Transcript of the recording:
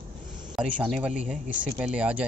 बारिश आने वाली है, इससे पहले आ जाए।